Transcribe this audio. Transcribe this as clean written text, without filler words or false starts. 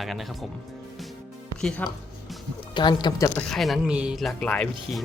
กันนะครับผม โอเคครับ การกำจัดตะไคร่นั้นมีหลากหลายวิธี